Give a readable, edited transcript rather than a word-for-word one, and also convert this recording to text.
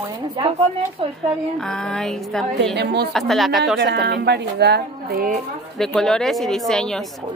Ya con eso está bien. Ahí está. Tenemos hasta la 14 gran también. Variedad de colores y diseños.